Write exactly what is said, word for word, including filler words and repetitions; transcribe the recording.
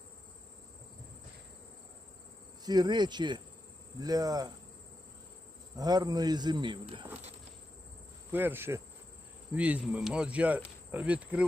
Ці речі для гарної зимівлі. Перше візьмемо. От я відкрив.